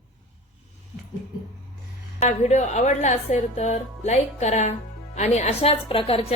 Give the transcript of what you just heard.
हा व्हिडिओ आवडला असेल तर लाईक करा आणि अशाच प्रकारच्या.